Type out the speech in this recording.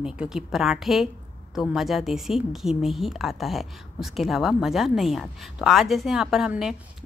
में, क्योंकि पराठे तो मज़ा देसी घी में ही आता है, उसके अलावा मज़ा नहीं आता। तो आज जैसे यहाँ पर हमने